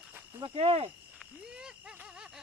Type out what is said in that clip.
তোমরা কে?